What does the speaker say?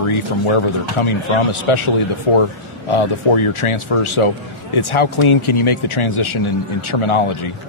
From wherever they're coming from, especially the 4-year transfers. So it's how clean can you make the transition in terminology.